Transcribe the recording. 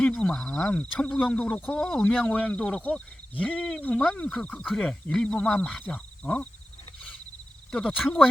일부만 천부경도 그렇고 음양오행도 그렇고 일부만 그래 일부만 맞아. 어? 또 참고해.